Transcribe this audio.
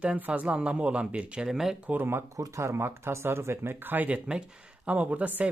Fazla anlamı olan bir kelime. Korumak, kurtarmak, tasarruf etmek, kaydetmek. Ama burada save.